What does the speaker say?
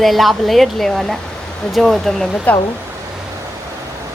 લાભ લઈ જ લેવાના. તો જો તમને બતાવું.